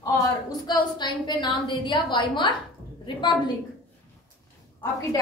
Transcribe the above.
और उसका उस टाइम पे नाम दे दिया वाइमार रिपब्लिक। आपकी।